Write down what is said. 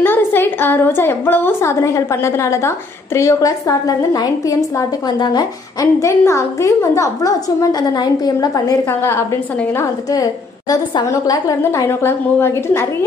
இன்னொரு சைடு ரோஜா எவ்வளவோ சாதனைகள் பண்ணதுனால தான் 3 o'clock ஸ்லாட்லேருந்து 9 PM ஸ்லாட்டுக்கு வந்தாங்க. அண்ட் then அங்கேயும் வந்து அவ்வளோ அச்சீவ்மெண்ட் அந்த 9 PMல பண்ணியிருக்காங்க அப்படின்னு சொன்னீங்கன்னா வந்துட்டு, அதாவது 7 o'clockலேருந்து 9 o'clock move ஆகிட்டு நிறைய.